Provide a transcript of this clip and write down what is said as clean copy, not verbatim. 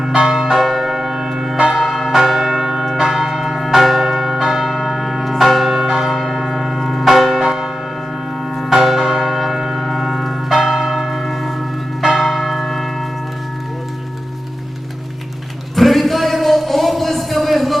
Привітаємо оплесками.